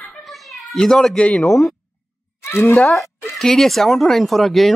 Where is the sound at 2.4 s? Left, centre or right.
Left.